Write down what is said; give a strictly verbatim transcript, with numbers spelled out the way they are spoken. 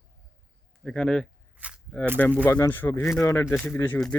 এখানে ব্যাম্বু বাগান সহ বিভিন্ন ধরনের দেশি বিদেশি উদ্ভিদ।